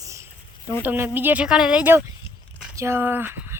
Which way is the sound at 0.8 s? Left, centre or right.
Centre.